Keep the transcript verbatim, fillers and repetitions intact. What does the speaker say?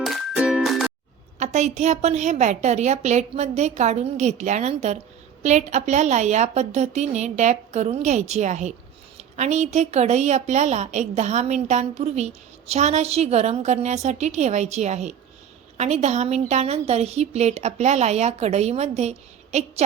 आता इथे आपण हे बॅटर या प्लेटमध्ये काढून घेतल्यानंतर प्लेट आपल्याला या पद्धतीने डॅप करून घ्यायची आहे आणि इथे कढई आपल्याला एक दहा मिनिटांपूर्वी छान अशी गरम करण्यासाठी ठेवायची आहे आणि दहा मिनिटांनंतर ही प्लेट आपल्याला या कढईमध्ये एक.